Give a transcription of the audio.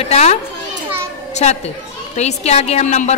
बेटा? छत। तो इसके आगे हम नंबर।